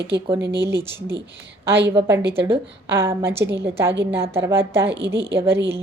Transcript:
కొన్ని నీళ్ళు ఇచ్చింది. ఆ యువ పండితుడు ఆ మంచినీళ్ళు తాగిన తర్వాత ఇది ఎవరి ఇల్లు?